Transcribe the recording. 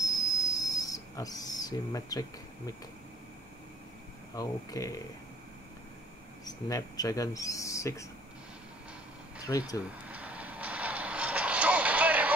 Asymmetric mic. Okay. Snapdragon 632.